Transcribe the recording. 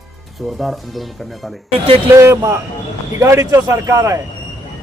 जोरदार आंदोलन करण्यात आले. तिथले तिघाडीचं सरकार आहे.